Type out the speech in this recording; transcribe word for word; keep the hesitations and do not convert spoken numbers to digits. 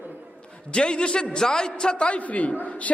যেই দেশে যা ইচ্ছা তাই ফ্রি।